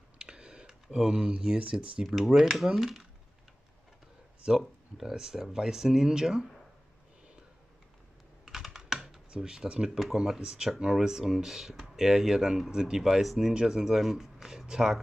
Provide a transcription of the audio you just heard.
Hier ist jetzt die Blu-ray drin. So, da ist der weiße Ninja. So wie ich das mitbekommen habe, ist Chuck Norris und er hier, dann sind die weißen Ninjas in seinem Tag.